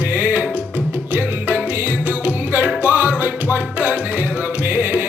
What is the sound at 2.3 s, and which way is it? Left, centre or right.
Music, right.